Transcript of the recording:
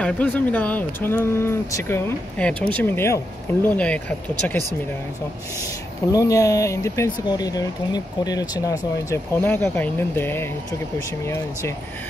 알폰소입니다. 저는 지금 점심인데요. 볼로냐에 도착했습니다. 그래서 볼로냐 인디펜스 거리를, 독립 거리를 지나서 이제 번화가가 있는데, 이쪽에 보시면 이제